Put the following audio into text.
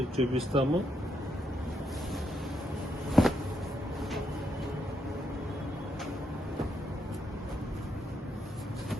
చూపిస్తాము.